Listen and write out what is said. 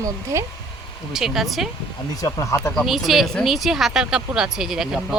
মধ্যে, ঠিক আছে। আর নিচে আপনার হাতার কাপড় নিচে হাতার কাপড় আছে, এই যে দেখেন।